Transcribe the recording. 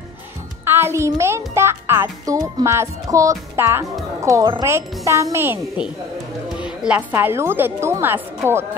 Alimenta a tu mascota correctamente. La salud de tu mascota.